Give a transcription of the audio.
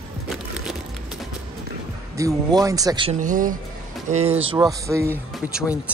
The wine section here is roughly between